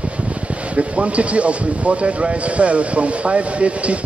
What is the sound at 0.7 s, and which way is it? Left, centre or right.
Speech, right.